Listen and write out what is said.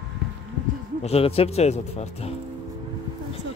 Może recepcja jest otwarta. A co?